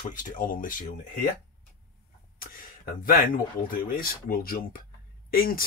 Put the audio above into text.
Switched it on this unit here. And then what we'll do is we'll jump into